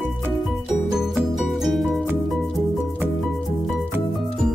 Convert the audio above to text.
(no speech)